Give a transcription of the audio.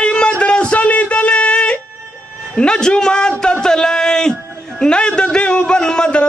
مدرسه لیدلې، نه جومات ته تللی، نه د دیوبند مدرسه.